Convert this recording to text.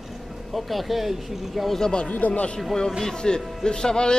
Hoka hej, się widziało, zobacz, idą nasi wojownicy. Lepsza.